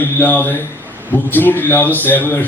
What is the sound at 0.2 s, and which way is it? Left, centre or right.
A man's voice, left.